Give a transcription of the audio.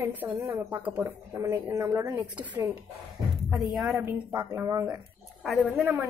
ஃப்ரெண்ட்ஸை வந்து நம்ம பார்க்க போகிறோம். நம்மளோட நெக்ஸ்ட் ஃப்ரெண்ட் அது யார் அப்படின்னு பார்க்கலாம் வாங்க. அது வந்து நம்ம.